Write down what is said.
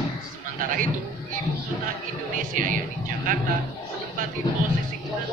Sementara itu, ibu kota Indonesia yakni Jakarta menempati posisi.